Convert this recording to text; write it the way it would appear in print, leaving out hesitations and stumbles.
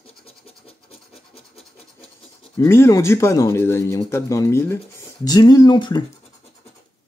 1000, on dit pas non, les amis. On tape dans le 1000. 10 000 non plus.